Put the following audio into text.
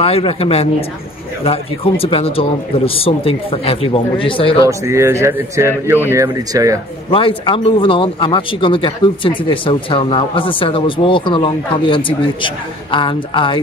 I recommend that if you come to Benidorm, there is something for everyone. Would you say that? Of course, there is entertainment, you name it, it's here. Right, I'm moving on. I'm actually going to get booked into this hotel now. As I said, I was walking along Poniente Beach and I